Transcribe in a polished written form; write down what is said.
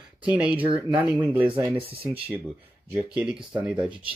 Teenager, na língua inglesa, é nesse sentido, de aquele que está na idade.